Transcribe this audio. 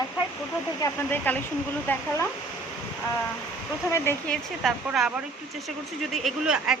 দেখাই কোথা থেকে আপনাদের কালেকশনগুলো দেখালাম। প্রথমে দেখিয়েছি, তারপর আবার একটু চেষ্টা করছি যদি এগুলো।